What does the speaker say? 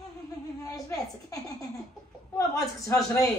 عجباتك. وبغاتك تهاجري.